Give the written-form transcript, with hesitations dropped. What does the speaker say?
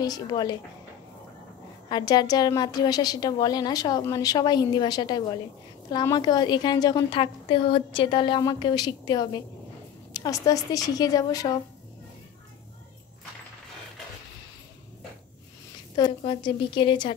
বলে, আর যার যার মাতৃভাষা সেটা বলে না, সব মানে সবাই হিন্দি ভাষাটাই বলে। তাহলে আমাকেও এখানে যখন থাকতে হচ্ছে তাহলে আমাকেও শিখতে হবে, আস্তে আস্তে শিখে যাব সব। তো যে বিকেলে।